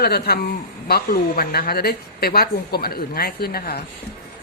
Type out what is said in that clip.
เราจะทำบล็อกรูมันนะคะ จะได้ไปวาดวงกลมอันอื่นง่ายขึ้นนะคะ